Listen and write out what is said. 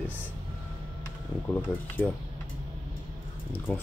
Vamos colocar aqui, ó.